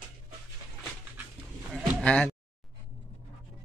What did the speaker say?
And.